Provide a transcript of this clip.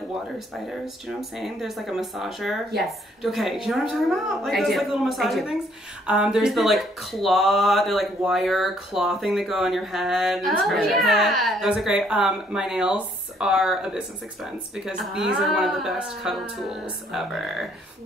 Water spiders, do you know what I'm saying? There's like a massager. Yes. Okay, do you know what I'm talking about? Like those like little massager things. There's the like claw, the like wire claw thing that go on your head and scratch your head. Those are great. My nails are a business expense because these are one of the best cuddle tools ever.